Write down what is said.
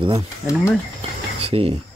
¿Verdad? ¿En un mes? Sí.